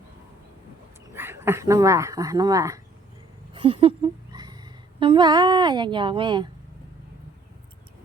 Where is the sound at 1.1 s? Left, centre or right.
Centre.